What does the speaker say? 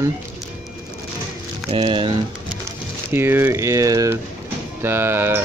And here is the